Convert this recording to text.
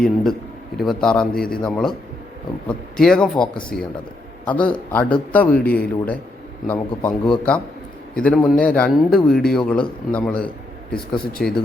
ഉണ്ട് 26-ാം തീയതി നമ്മൾ പ്രത്യേകം ഫോക്കസ് ചെയ്യേണ്ടത്. അത് അടുത്ത വീഡിയോയിലൂടെ നമുക്ക് പങ്കുവെക്കാം. ഇതിനു മുന്നേ രണ്ട് വീഡിയോകൾ നമ്മൾ ഡിസ്കസ് ചെയ്ത്.